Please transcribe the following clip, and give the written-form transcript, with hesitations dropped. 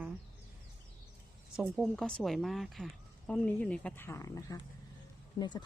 ทรงพุ่มก็สวยมากค่ะ ต้นนี้อยู่ในกระถางนะคะ ในกระ